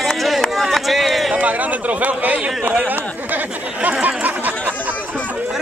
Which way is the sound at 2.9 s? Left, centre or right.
Right.